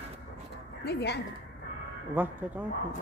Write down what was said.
Lấy rẻ. Vâng, cho cháu.